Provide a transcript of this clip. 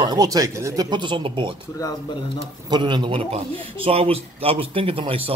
Right, we'll take it. It puts us on the board. $2 better than nothing. Put it in the winner pot. So I was thinking to myself.